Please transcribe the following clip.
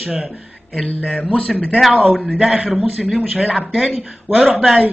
الموسم بتاعه، أو ان ده آخر موسم ليه مش هيلعب تاني، وهيروح بقى.